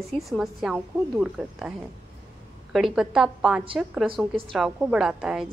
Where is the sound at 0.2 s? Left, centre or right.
Centre.